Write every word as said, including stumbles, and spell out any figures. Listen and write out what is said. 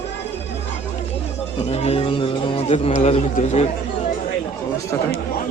এই বন্ধুরা, তোমাদের মেলার ভিতরে অবস্থাটা।